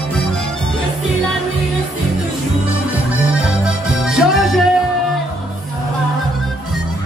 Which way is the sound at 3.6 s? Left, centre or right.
Centre.